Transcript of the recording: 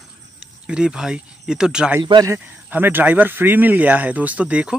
अरे भाई ये तो ड्राइवर है, हमें ड्राइवर फ्री मिल गया है दोस्तों। देखो।